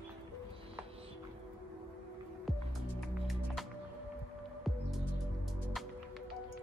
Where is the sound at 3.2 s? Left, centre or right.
Centre.